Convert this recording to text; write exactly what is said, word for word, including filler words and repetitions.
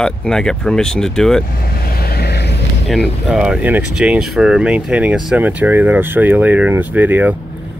And I got permission to do it in, uh, in exchange for maintaining a cemetery that I'll show you later in this video.